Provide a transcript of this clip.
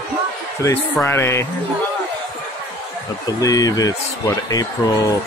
Today's Friday. I believe it's, what, April